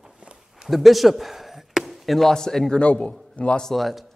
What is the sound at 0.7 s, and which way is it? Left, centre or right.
Speech, centre.